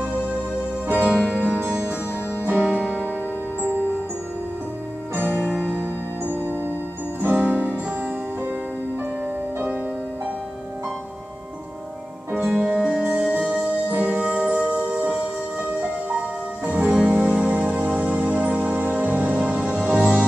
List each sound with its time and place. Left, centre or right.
0.8 s music: right
5.1 s music: right
6.4 s music: left
7.2 s music: right
12.3 s music: centre